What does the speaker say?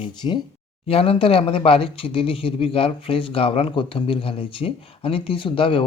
घ्यायची. यानंतर यामध्ये बारीक चिरलेली हिरवीगार फ्रेश गावरान कोथिंबीर घालायची आणि तीसुद्धा.